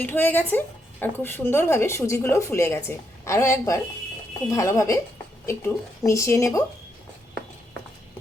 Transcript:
হয়ে গেছে আর খুব সুন্দরভাবে সুজিগুলো ফুলে গেছে। আরও একবার খুব ভালোভাবে একটু মিশিয়ে নেব।